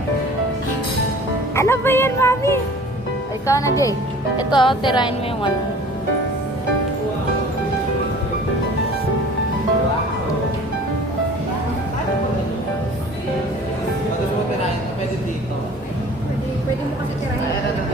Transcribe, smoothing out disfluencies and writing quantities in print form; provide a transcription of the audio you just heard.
Ano ba yan, Mami? Ay, ikaw na, Jay. Ito, oh, tirahin mo yung ano. Pag gusto mo tirahin, pwede dito. Pwede mo kasi tirahin.